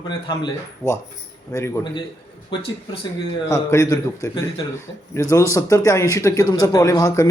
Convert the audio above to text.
थांबले. वा, very good. म्हणजे क्वचित प्रसंगी. हां, कधीतरी दुखतंय. कधीतरी दुखतंय. म्हणजे जवळ 70 ते 80% तुमचा प्रॉब्लेम हा कमी.